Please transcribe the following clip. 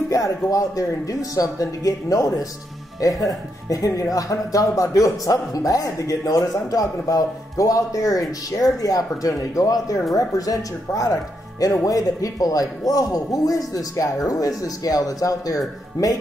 Got to go out there and do something to get noticed. And you know, I'm not talking about doing something bad to get noticed. I'm talking about go out there and share the opportunity. Go out there and represent your product in a way that people are like, whoa, who is this guy or who is this gal that's out there making